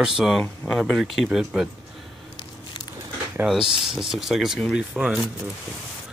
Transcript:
So I better keep it, but yeah, this looks like it's gonna be fun.